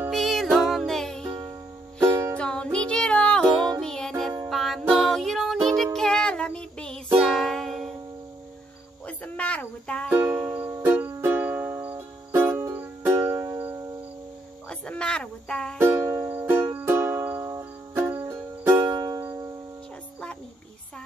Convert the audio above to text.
Be lonely. Don't need you to hold me, and if I'm low, you don't need to care. Let me be sad. What's the matter with that? What's the matter with that? Just let me be sad.